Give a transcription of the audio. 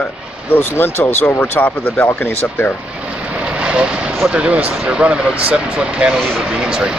Those lintels over top of the balconies up there? Well, what they're doing is they're running about 7-foot cantilever beams right